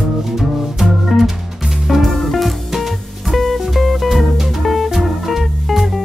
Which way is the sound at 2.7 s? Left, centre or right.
Centre.